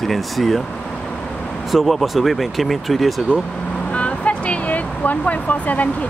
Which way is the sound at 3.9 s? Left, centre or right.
Left.